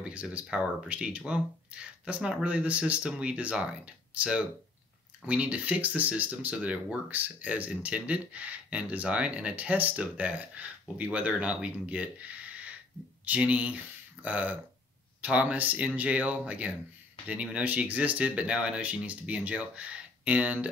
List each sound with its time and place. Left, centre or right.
0.0 s speech: right